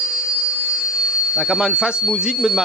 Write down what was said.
Da kann man fast Musik mitmachen.